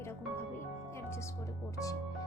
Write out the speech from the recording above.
এরকমভাবেই অ্যাডজাস্ট করে করছি।